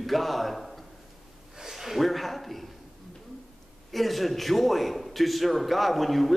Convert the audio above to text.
God, we're happy. It is a joy to serve God when you